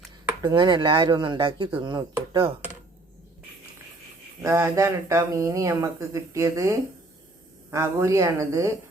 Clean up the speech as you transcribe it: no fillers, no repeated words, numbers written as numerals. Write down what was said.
ഇങ്ങനെ എല്ലാവരും ഒന്ന് ഉണ്ടാക്കി തിന്നു നോക്കി കേട്ടോ. അതാണ് കേട്ടോ മീൻ നമുക്ക് കിട്ടിയത്. ആഗോലിയാണിത്.